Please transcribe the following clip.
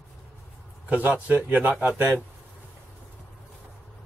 Because that's it, you're knackered then.